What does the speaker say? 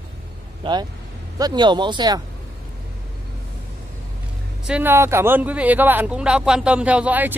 Đấy, rất nhiều mẫu xe. Xin cảm ơn quý vị các bạn cũng đã quan tâm theo dõi.